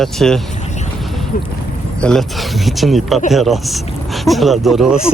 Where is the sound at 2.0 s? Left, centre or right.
Centre.